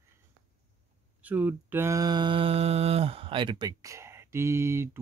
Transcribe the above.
Sudah airbag di.